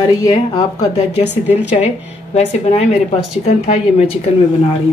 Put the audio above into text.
रही है, आपका जैसे दिल चाहे वैसे बनाएं। मेरे पास चिकन था, ये मैं चिकन में बना रही हूँ।